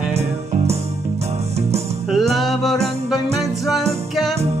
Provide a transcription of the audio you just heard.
Lavorando in mezzo al campo.